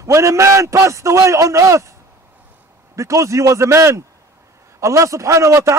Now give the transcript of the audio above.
When a man passed away on earth, because he was a man, Allah subhanahu wa ta'ala.